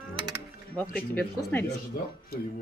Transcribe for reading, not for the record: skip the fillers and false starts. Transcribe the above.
Вовка, тебе вкусно рис?